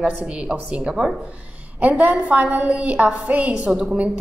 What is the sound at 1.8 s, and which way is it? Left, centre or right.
A woman's voice, right.